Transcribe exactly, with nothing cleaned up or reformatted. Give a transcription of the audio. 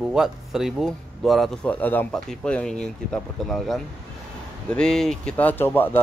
Watt, seribu dua ratus watt. Ada empat tipe yang ingin kita perkenalkan. Jadi kita coba.